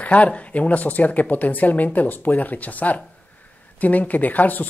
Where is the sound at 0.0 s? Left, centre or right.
Left.